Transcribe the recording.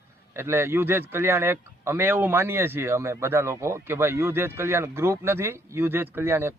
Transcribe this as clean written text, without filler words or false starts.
એટલે યુદ્ધ એ જ કલ્યાણ એક અમે એવું માનીએ છીએ, અમે બધા લોકો, કે ભાઈ યુદ્ધ એ જ કલ્યાણ ગ્રુપ નથી, યુદ્ધ એ જ કલ્યાણ એક.